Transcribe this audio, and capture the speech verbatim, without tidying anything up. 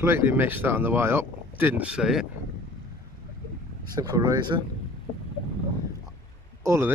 Completely missed that on the way up, didn't see it. Simple reason. All of